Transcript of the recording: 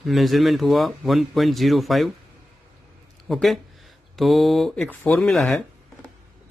Measurement हुआ 1.05। Okay, तो एक फॉर्मूला है।